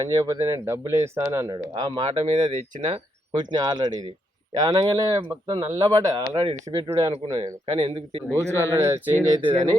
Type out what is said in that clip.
పని చేయకపోతే నేను డబ్బులు ఇస్తాను అన్నాడు. ఆ మాట మీద తెచ్చిన కొట్టిన ఆల్రెడీ ఇది అనగానే మొత్తం నల్లబడ్డ, ఆల్రెడీ ఇడిచిపెట్టుడే అనుకున్నాను నేను. కానీ ఎందుకు డోసులు ఆల్రెడీ చేంజ్ అవుతుంది అని.